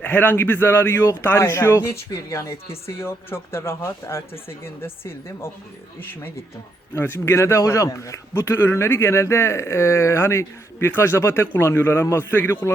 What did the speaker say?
Herhangi bir zararı yok, tahriş Hayır, yok. Hiçbir yan etkisi yok. Çok da rahat. Ertesi günde sildim. O işime gittim. Evet, şimdi genelde hocam Problem yok. bu tür ürünleri genelde hani birkaç defa tek kullanıyorlar ama sürekli.